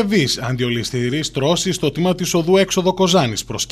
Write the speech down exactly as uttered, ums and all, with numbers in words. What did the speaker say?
Αντιολισθηρής τρώσης στο τμήμα της οδού έξοδο Κοζάνης προς.